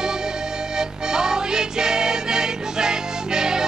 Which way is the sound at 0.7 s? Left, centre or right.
Centre.